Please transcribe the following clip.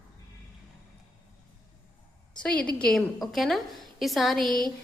So ఇది game, ఓకేనా? ఈసారి.